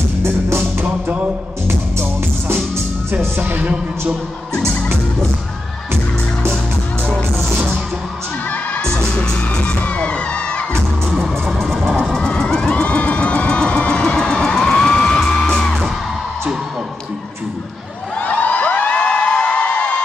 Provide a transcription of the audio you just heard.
내가 너무 컸던 세상을 향해 좀 제.